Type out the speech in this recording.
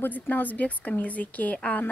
Будет на узбекском языке, а на